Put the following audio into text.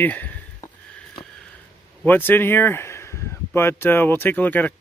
What's in here, but we'll take a look at a